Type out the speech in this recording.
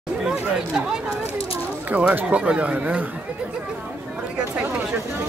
Go, that's proper going now. I'm going to go take pictures.